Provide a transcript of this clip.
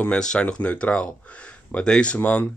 Mensen zijn nog neutraal. Maar deze man.